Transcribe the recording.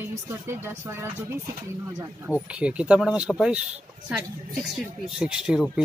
Use करते हैं, dust वगैरह जो भी इससे क्लीन हो जाता है। ओके, कितना मैडम इसका price? 60 rupees. 60 rupees.